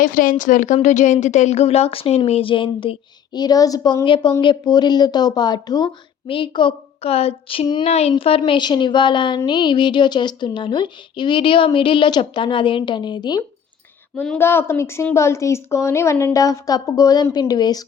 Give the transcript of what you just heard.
Hi friends, welcome to Jayanthi Telugu vlogs. నేను మీ జయంతి. ఈరోజు పొంగే పొంగే పూరీలతో పాటు మీకు ఒక చిన్న ఇన్ఫర్మేషన్ ఇవ్వాలని ఈ వీడియో చేస్తున్నాను. ఈ వీడియో మిడిల్లో చెప్తాను అదేంటనేది. ముందుగా ఒక మిక్సింగ్ బౌల్ తీసుకొని 1.5 కప్పు గోధుమ పిండి వేసుకొని.